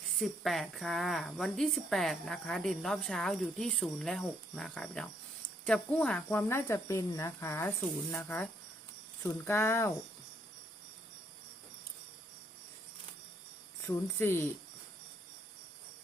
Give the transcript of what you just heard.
18 ค่ะ วันที่ 18 นะคะ เด่นรอบเช้าอยู่ที่ 0 และ 6 นะคะพี่น้อง จับคู่หาความน่าจะเป็นนะคะ0นะคะ 09 04